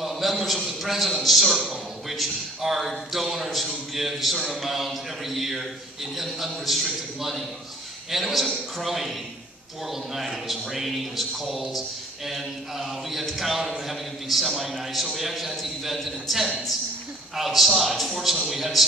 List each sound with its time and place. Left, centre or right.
0.0 s a sound: centre
0.7 s a man's voice: centre
10.1 s a man's voice: centre